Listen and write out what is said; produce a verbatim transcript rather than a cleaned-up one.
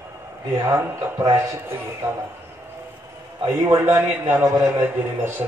देहांत प्रायश्चित्त घेताना आई वडिलांनी ज्ञानोबराला दिलेला.